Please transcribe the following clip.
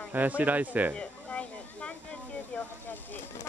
林来生。タイム39秒88。